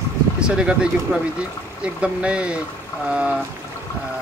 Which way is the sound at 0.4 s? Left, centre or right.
Centre.